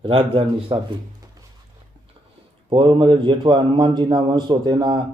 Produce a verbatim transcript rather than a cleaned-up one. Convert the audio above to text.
રાજધાની સ્થાપી. પોરબંદર જેઠવા હનુમાનજીના વંશો તેના.